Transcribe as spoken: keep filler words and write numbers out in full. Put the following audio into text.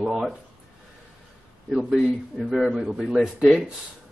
Light. It'll be, invariably, it'll be less dense.